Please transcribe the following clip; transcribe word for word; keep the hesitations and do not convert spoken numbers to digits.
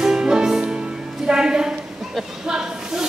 Whoops. Did I do that?